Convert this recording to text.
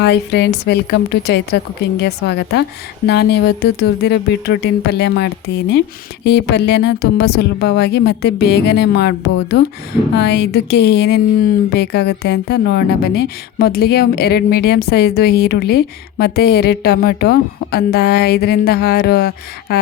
Hi friends, welcome to Chaitra ಕುಕಿಂಗ್ಗೆ ಸ್ವಾಗತ. ನಾನಿವತ್ತು ತುರಿದಿರೋ ಬೀಟ್ರೂಟಿನ ಪಲ್ಯ ಮಾಡ್ತೀನಿ. ಈ ಪಲ್ಯನ ತುಂಬ ಸುಲಭವಾಗಿ ಮತ್ತು ಬೇಗನೆ ಮಾಡ್ಬೋದು. ಇದಕ್ಕೆ ಏನೇನು ಬೇಕಾಗುತ್ತೆ ಅಂತ ನೋಡೋಣ ಬನ್ನಿ. ಮೊದಲಿಗೆ 2 ಮೀಡಿಯಮ್ ಸೈಜ್ದು ಈರುಳ್ಳಿ ಮತ್ತು 2 ಟೊಮೆಟೊ, ಒಂದು 5ರಿಂದ 6.